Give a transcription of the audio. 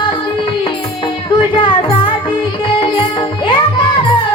तुझ्यासाठी केली.